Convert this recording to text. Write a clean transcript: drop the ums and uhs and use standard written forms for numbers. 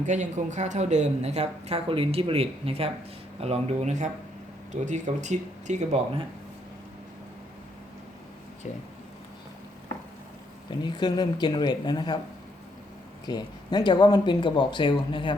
ก็ยังคงค่าเท่าเดิมนะครับ ค่าโคลีนที่ผลิตนะครับลองดูนะครับ ตัวที่กระบอกนะฮะ โอเค ตอนนี้เครื่องเริ่ม generate แล้วนะครับ โอเค เนื่องจากว่ามันเป็นกระบอกเซลล์นะครับ